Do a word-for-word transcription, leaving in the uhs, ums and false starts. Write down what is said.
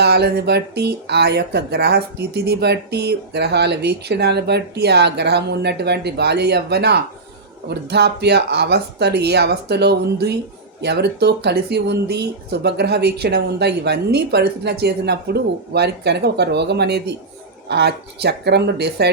బట్టి, ఆ యొక్క గ్రహ స్థితిని బట్టి, గ్రహాల వీక్షణాన్ని బట్టి, ఆ గ్రహం ఉన్నటువంటి బాల్య యవ్వన వృద్ధాప్య అవస్థలు ఏ అవస్థలో ఉంది, ఎవరితో కలిసి ఉంది, శుభగ్రహ వీక్షణ ఉందా, ఇవన్నీ పరిశీలన చేసినప్పుడు వారికి కనుక ఒక రోగం అనేది ఆ చక్రంలో డిసైడ్.